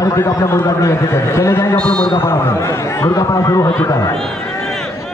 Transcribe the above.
अपने मुर्गा नहीं ऐसे चले जाएंगे अपने मुर्गा पड़ा में, मुर्गा पड़ा शुरू हो चुका है।